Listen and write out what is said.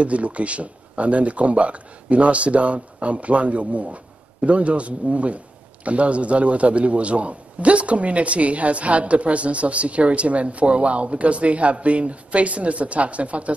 The location, and then they come back. You now sit down and plan your move. You don't just move in. And that's exactly what I believe was wrong. This community has had the presence of security men for a while because they have been facing these attacks. In fact,